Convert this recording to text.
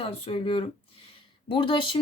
Söylüyorum. Burada şimdi.